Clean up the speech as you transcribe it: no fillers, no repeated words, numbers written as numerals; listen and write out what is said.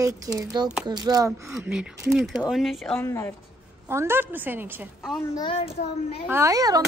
8, 9, 10, 11, 12, 13, 14. 14 mü seninki? 14, 15. Hayır.